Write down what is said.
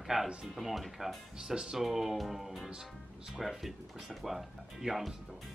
Casa, Santa Monica, stesso square feet, questa qua. Io amo Santa Monica.